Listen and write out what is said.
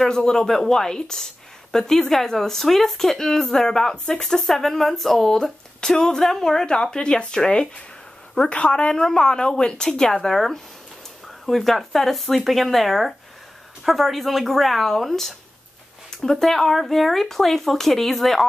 A little bit white, but these guys are the sweetest kittens. They're about 6 to 7 months old. Two of them were adopted yesterday. Ricotta and Romano went together. We've got Feta sleeping in there. Havarti's on the ground. But they are very playful kitties. They